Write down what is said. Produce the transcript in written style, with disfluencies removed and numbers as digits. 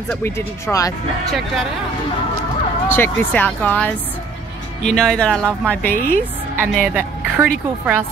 That we didn't try. Check that out. Check this out, guys. You know that I love my bees and they're the critical for our